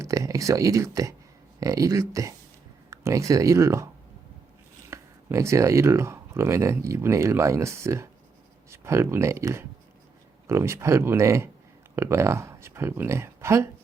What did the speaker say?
때, x가 1일 때, 예, 1일 때. 그럼 x에다 1을 넣어. 그럼 x에다 1을 넣어. 그러면은 2분의 1 마이너스 18분의 1. 그러면 18분의 얼마야? 18분의 8?